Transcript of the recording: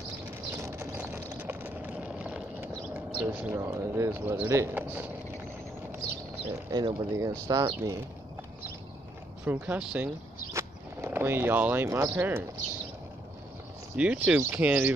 Because, you know, it is what it is. Ain't nobody gonna stop me from cussing when y'all ain't my parents. YouTube can't even.